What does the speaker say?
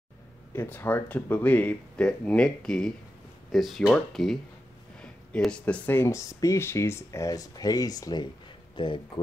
It's hard to believe that Nikki, this Yorkie, is the same species as Paislee, the